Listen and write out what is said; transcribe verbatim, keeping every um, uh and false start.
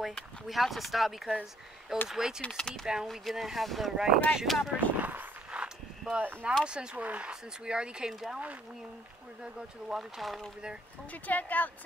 We had to stop because it was way too steep and we didn't have the right, shoes Right, proper for it. Shoes. But now since we're since we already came down, we we're gonna go to the water tower over there. To check out.